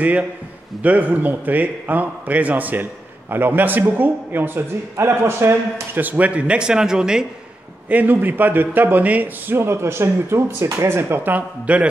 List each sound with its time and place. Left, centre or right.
0.8 s a man's voice: right
7.9 s a man's voice: right
11.3 s a man's voice: centre